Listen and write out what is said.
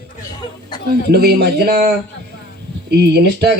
నువ్వు ఈ మధ్యన ఈ ఇన్స్టా.